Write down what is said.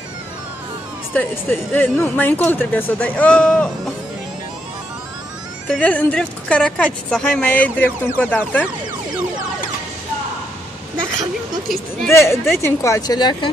Stai, stai, nu, mai încolo trebuie să o dai. Oh! Trebuie în drept cu caracatița. Hai, mai ai drept încă o dată. Dacă aveam o chestie. Dă-te încoace, leacă.